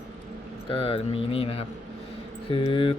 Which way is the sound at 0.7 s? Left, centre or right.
Left.